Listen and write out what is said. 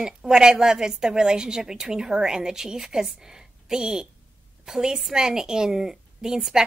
What I love is the relationship between her and the chief, because the policeman in the